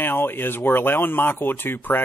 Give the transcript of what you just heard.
Now is we're allowing Michael to practice.